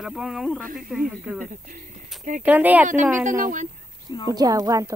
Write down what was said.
La pongan un ratito y hay que ver. ¿Dónde ya? No, no. Ya aguanto.